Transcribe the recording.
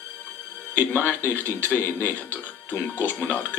In maart 1992, toen cosmonaut